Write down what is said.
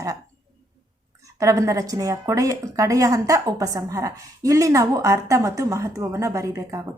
ಪ್ರಬಂಧ ರಚನೆಯ ಕಡೆಯ ಹಂತ ಉಪಸಂಹಾರ. ಇಲ್ಲಿ ನಾವು ಅರ್ಥ ಮತ್ತು ಮಹತ್ವವನ್ನು ಬರೀಬೇಕಾಗುತ್ತೆ.